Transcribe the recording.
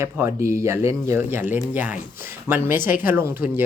พอดี อย่าเล่นเยอะ อย่าเล่นใหญ่ มันไม่ใช่แค่ลงทุนเยอะ